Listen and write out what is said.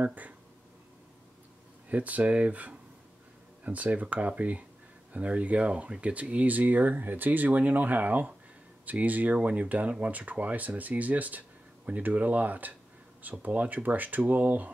Hit save and save a copy, and there you go. It gets easier. It's easy when you know how. It's easier when you've done it once or twice, and it's easiest when you do it a lot. So pull out your brush tool.